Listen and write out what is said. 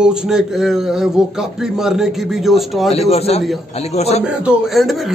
उसने वो कापी मारने की भी जो स्टार्ट है उसने लिया, और मैं तो एंड में।